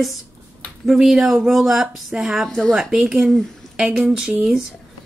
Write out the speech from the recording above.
Burrito roll-ups that have the what? Bacon, egg, and cheese.